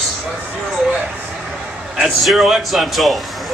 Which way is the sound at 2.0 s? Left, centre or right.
Centre.